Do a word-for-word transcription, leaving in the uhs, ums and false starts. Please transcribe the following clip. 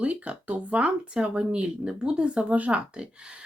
Велика, то вам ця ваніль не буде заважати.